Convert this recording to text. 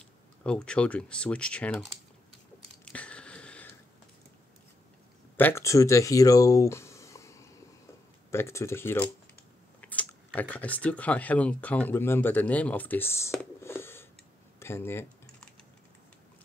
Oh, children, switch channel. Back to the hero. Back to the hero. I still can't remember the name of this pen yet.